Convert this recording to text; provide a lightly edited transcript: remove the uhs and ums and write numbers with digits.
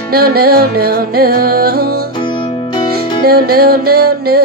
No, no, no, no. No, no, no, no.